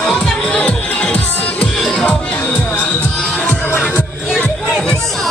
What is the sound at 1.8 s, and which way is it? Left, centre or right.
Music, centre.